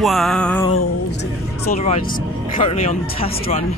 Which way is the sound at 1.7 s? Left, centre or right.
Left.